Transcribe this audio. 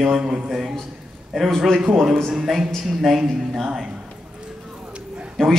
Dealing with things. And it was really cool. And it was in 1999. And we